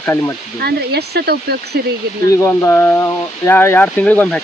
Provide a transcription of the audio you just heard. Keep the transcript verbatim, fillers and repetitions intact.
ಖಾಲಿ ಮಾಡ್ತಿದ್ವಿ. ಅಂದ್ರೆ ಎಷ್ಟ್ ಸತ ಉಪಯೋಗಿಸಿರಿ ಈಗ ಇದನ್ನ? ಈಗ ಒಂದು ಎರಡು ತಿಂಗಳಿಗೆ ಒಮ್ಮೆ.